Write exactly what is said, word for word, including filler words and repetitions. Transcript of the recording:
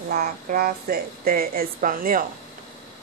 La clase de español.